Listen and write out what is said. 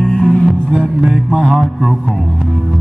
That make my heart grow cold.